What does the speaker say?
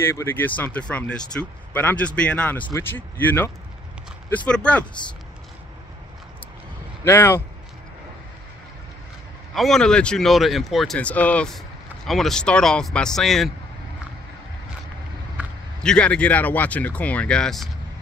Able to get something from this too, but I'm just being honest with you, you know. This for the brothers. Now, I want to let you know the importance of, I want to start off by saying you got to get out of watching the corn, guys.